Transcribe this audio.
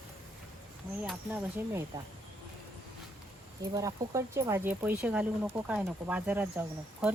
मग ही आपणा कसे मिळता. हे बरा फुकटचे भाजी, पैसे घालू नको, काय नको, बाजारात जाऊ नको.